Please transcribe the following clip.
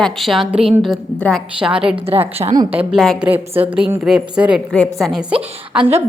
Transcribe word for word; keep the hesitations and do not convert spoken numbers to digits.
ద్రాక్ష, గ్రీన్ ద్రాక్ష, రెడ్ ద్రాక్ష అని ఉంటాయి. Black grapes, green grapes, red grapes అనేసి అందులో.